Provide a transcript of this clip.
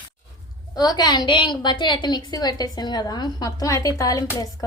Okay అండి, ఇంక పచ్చడి అయితే మిక్సీ పెట్టేసాను కదా, మొత్తం అయితే తాలింపులు వేసుకో.